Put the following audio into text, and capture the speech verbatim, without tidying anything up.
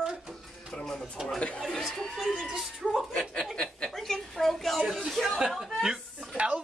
Put him on the floor. I was completely destroyed. I freaking broke Elvis. Did you kill Elvis? You, Elvis.